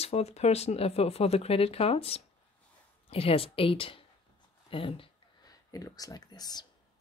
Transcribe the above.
For the person, for the credit cards. It has 8 and it looks like this.